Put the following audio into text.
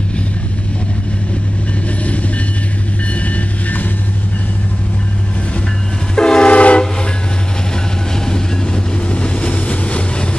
(no speech)